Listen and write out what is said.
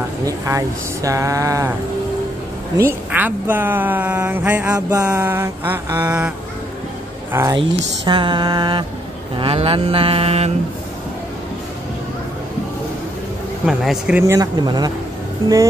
Ini Aisyah. Ini abang. Hai abang. Aa. Aisyah. Ngalanan. Mana es krimnya nak? Di mana nak? Nih.